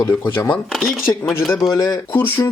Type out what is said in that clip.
Oluyor kocaman. İlk çekmecede böyle kurşun.